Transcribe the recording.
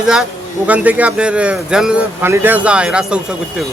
যায়, ওখান থেকে আপনার যেন পানিটা যায় রাস্তা উঁচা করতে হবে।